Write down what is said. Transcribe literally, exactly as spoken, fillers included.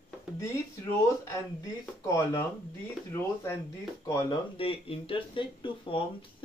These rows and this column, these rows and this column, they intersect to form